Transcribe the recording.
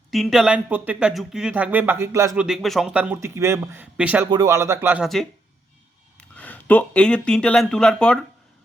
তিনটা লাইন প্রত্যেকটা যুক্তিতে থাকবে, বাকি ক্লাসগুলো দেখবে সংস্থার মূর্তি কীভাবে স্পেশাল করেও আলাদা ক্লাস আছে। তো এই যে তিনটা লাইন তোলার পর